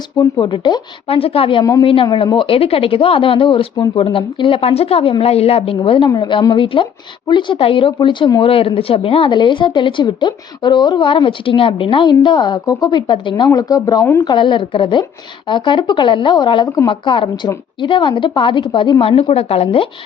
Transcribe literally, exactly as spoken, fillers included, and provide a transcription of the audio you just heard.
Spoon போட்டுட்டு பஞ்சகாவியமோ மீன் அமிலமோ எது கிடைக்குதோ அதை வந்து ஒரு ஸ்பூன் போடுங்க. இல்லை பஞ்சகாவியம்லாம் இல்லை அப்படிங்கும்போது நம்ம நம்ம வீட்டில் புளிச்ச தயிரோ புளிச்ச மோரோ இருந்துச்சு அப்படின்னா அதை லேசாக தெளித்து விட்டு ஒரு ஒரு வாரம் வச்சுட்டிங்க அப்படின்னா இந்த கொக்கோபீட் பார்த்துட்டிங்கன்னா உங்களுக்கு ப்ரௌன் கலரில் இருக்கிறது கருப்பு கலரில் ஓரளவுக்கு மக்க ஆரம்பிச்சிரும். இதை வந்துட்டு பாதிக்கு பாதி மண்ணு கூட கலந்து.